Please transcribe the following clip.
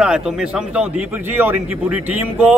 है। तो मैं समझता हूँ दीपक जी और इनकी पूरी टीम को।